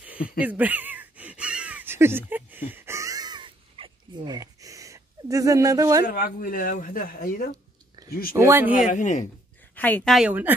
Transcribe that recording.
He's brave. There's another one. أربعة قبيلة، وحدة حيدة، جوج، ثلاثة، One here. أربعة، اثنين. حي هاي one.